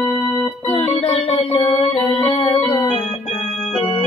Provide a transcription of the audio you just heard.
కొండలలో నెలకొన్న.